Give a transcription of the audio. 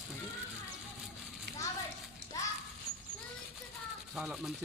చాలా మంచి.